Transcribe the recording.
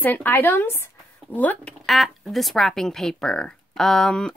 Sent items. Look at this wrapping paper.